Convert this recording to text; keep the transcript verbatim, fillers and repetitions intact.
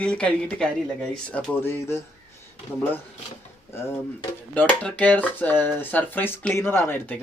ഇതിൽ കഴുകിയിട്ട് കാര്യമില്ല ഗൈസ്. അപ്പോൾ ഇത് ഇത് നമ്മൾ doctor care surface cleaner ആണ് എടുത്തേക്കുന്നത്.